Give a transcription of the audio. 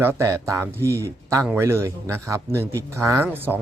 แล้วแต่ตามที่ตั้งไว้เลยนะครับ 1 ติดค้าง